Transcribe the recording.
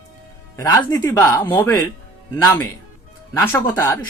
রাজনীতি বা মবের নামে নাশকতার।